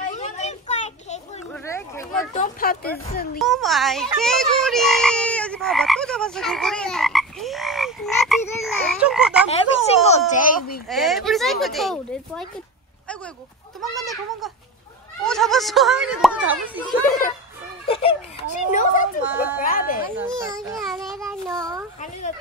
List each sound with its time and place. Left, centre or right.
0.1 s children playing: centre
1.5 s a sound: centre
2.3 s speech: left
3.3 s frog: centre
9.5 s speech: centre
10.9 s speech: centre
13.7 s speech: centre
17.8 s a child's voice: centre
19.3 s speech: centre
19.7 s a child's voice: left
20.2 s speech: centre
20.7 s a sound: centre